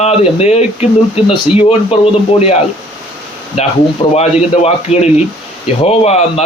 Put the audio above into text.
എന്നേക്കും നിൽക്കുന്ന സിയോൻ പർവ്വതം പോലെയാകും. നഹൂം പ്രവാചകന്റെ വാക്കുകളിൽ യഹോവ.